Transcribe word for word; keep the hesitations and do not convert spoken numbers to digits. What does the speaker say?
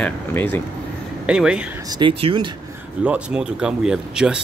Yeah, amazing. Anyway, stay tuned. Lots more to come. We have just